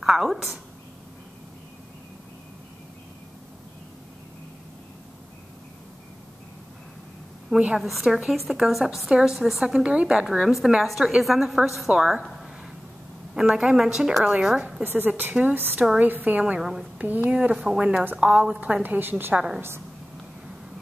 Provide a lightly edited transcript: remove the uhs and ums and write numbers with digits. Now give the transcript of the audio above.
Out. We have the staircase that goes upstairs to the secondary bedrooms. The master is on the first floor. And like I mentioned earlier, this is a two-story family room with beautiful windows, all with plantation shutters.